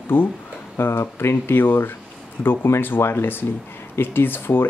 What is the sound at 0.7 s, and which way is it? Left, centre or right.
Speech, left.